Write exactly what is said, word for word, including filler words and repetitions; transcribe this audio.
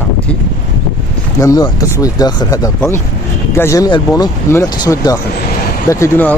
خاوتي ممنوع التصوير داخل هذا البنك، كاع جميع البنوك ممنوع التصوير داخل، لكن.